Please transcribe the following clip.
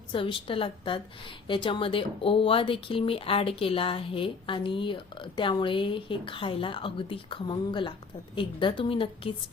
चविष्ट लागतात. याच्यामध्ये ओवा देखील मी ॲड केला आहे आणि त्यामुळे हे खायला अगदी खमंग लागतात. एकदा तुम्ही नक्कीच.